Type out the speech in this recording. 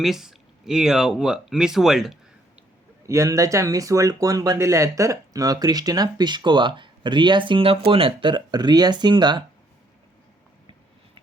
Miss world, यंदाच्या miss world कोण बनलेले आहेत? तर क्रिस्टिना पिस्कोवा. रिया सिंगा कोण आहेत? तर रिया सिंगा.